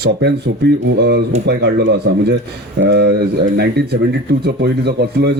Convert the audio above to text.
सोप्यान सोपी उपाय काडलेलो आसा. म्हणजे 1972चो पयलींचो कसलोय.